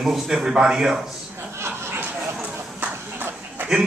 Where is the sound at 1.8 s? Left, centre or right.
Right.